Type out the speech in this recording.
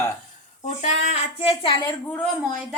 ওটা আছে চালের গুঁড়ো, ময়দা।